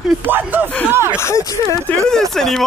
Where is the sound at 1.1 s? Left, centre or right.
Left.